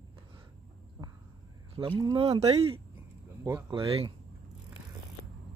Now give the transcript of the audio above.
Lụm nó anh tí. Quất liền.